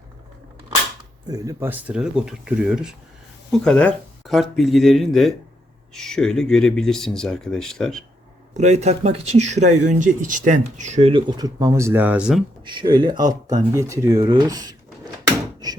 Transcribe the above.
Böyle bastırarak oturtturuyoruz. Bu kadar. Kart bilgilerini de şöyle görebilirsiniz arkadaşlar. Burayı takmak için şurayı önce içten şöyle oturtmamız lazım. Şöyle alttan getiriyoruz.